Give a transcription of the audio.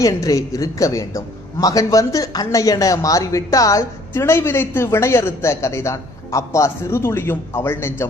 என்றே இருக்க வேண்டும். மகன் வந்து அன்னையென மாறிவிட்டால் திணை விதைத்து வினையறுத்த கதைதான். அப்பா சிறுதுளியும் அவள் நெஞ்சம்.